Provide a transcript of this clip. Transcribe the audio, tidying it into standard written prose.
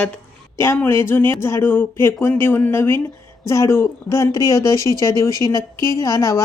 त्यामुळे जुने झाडू फेकून देऊन नवीन झाडू धनत्रयोदशीच्या दिवशी नक्की आणावा.